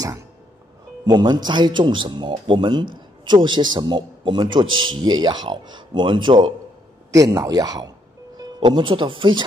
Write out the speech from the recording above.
我们栽种什么，我们做些什么，我们做企业也好，我们做电脑也好，我们做得非常。